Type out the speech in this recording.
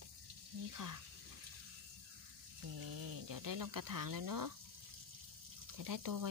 นี่ค่ะ นี่เดี๋ยวได้ลงกระถางแล้วเนาะ จะได้โตไ